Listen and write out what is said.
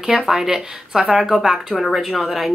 Can't find it, so I thought I'd go back to an original that I